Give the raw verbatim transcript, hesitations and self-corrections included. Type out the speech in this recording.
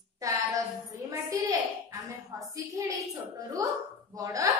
ତାର ଧୂଳି ମାଟିରେ ଆମେ ହସି ଖେଳି ଛୋଟରୁ ବଡ।